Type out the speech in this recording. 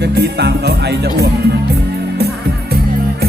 ก็กรีดตามเขาไอจะอ้วกนะ